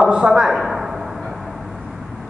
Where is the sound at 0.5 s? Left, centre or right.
Centre.